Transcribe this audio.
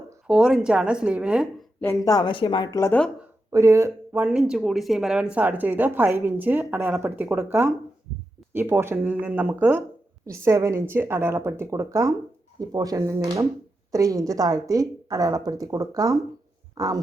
4 ഇഞ്ചാണ് സ്ലീവിന് ലെങ്ത് ആവശ്യമായിട്ടുള്ളത്. ഒരു 1 ഇഞ്ച് കൂടി seam allowance add ചെയ്ത് 5 ഇഞ്ച് അടയാളപ്പെടുത്തി കൊടുക്കാം. ഈ പോർഷനിൽ നിന്ന് നമുക്ക് ഒരു 7 ഇഞ്ച് അടയാളപ്പെടുത്തി കൊടുക്കാം. ഈ പോർഷനിൽ നിന്നും 3 ഇഞ്ച് താഴ്ത്തി അടയാളപ്പെടുത്തി കൊടുക്കാം. ആം.